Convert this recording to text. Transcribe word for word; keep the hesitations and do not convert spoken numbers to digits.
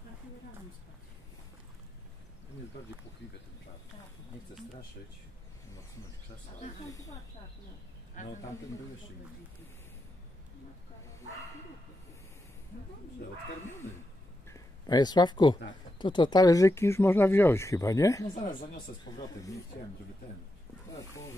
Razem spać. On jest bardziej płochliwy ten czarny. Nie chcę straszyć, nie odsunąć krzesła. Ale są dwa czarne. No tamten był jeszcze inny. No dobrze, odkarmiony. Panie Sławku, Tak. to to talerzyki już można wziąć chyba, nie? No zaraz zaniosę z powrotem, nie chciałem, żeby ten. Zaraz położę.